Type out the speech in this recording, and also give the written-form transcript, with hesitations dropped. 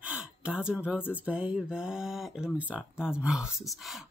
Thousand Roses, baby. Let me stop. Thousand Roses.